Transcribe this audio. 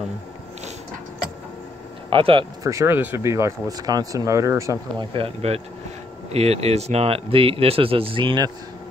I thought for sure this would be like a Wisconsin motor or something like that, but it is not. This is a Zenith.